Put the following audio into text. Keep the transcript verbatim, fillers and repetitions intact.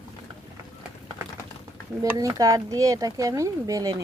বেলনি কাঠ দিয়ে এটাকে আমি বেলে নেব।